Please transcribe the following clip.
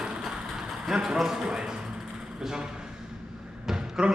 그냥 돌아서고 말지. 그렇죠? 그럼.